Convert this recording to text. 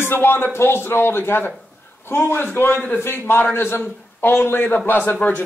The one that pulls it all together. Who is going to defeat modernism? Only the Blessed Virgin.